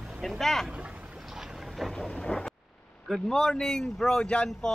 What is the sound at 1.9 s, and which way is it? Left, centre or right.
Vehicle, centre.